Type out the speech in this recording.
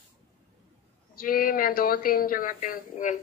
जी, मैं 2-3 जगह पे।